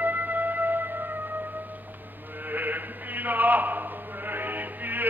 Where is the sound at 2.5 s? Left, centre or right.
Right.